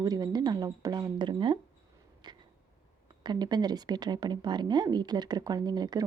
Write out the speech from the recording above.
ஊறி வந்து நல்லா உப்பெல்லாம் வந்துருங்க. கண்டிப்பாக இந்த ரெசிபியை ட்ரை பண்ணி பாருங்கள். வீட்டில் இருக்கிற குழந்தைங்களுக்கு.